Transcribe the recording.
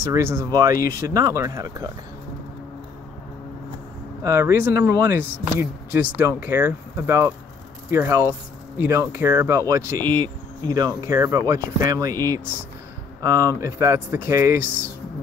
The reasons of why you should not learn how to cook. Reason number one is you just don't care about your health. You don't care about what you eat. You don't care about what your family eats. If that's the case,